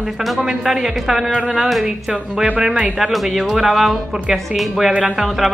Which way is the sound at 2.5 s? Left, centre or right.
Centre.